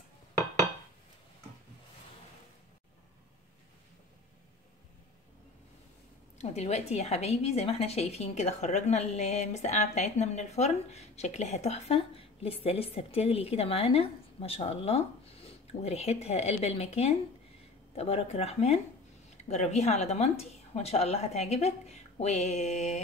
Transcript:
ودلوقتي يا حبايبي زي ما إحنا شايفين كده خرجنا المسقعه بتاعتنا من الفرن، شكلها تحفة، لسه بتغلي كده معانا ما شاء الله، وريحتها قلب المكان، تبارك الرحمن. جربيها على ضمانتي وان شاء الله هتعجبك.